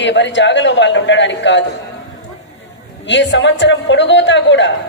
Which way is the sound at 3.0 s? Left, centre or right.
Left.